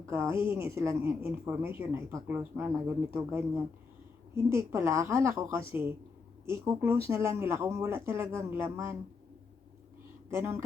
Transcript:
Hihingi silang information na ipa-close mo na, na ganito, ganyan. Hindi pala, akala ko kasi, i-close na lang nila kung wala talagang laman. Ganon.